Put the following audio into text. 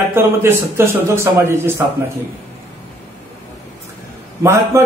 मध्ये सत्यशोधक समाजाची स्थापना केली. महात्मा.